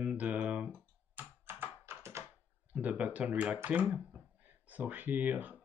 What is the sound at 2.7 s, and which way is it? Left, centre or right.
Speech, right.